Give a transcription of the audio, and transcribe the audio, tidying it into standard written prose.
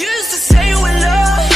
Used to say you in love.